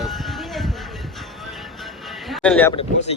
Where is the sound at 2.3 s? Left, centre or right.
Centre.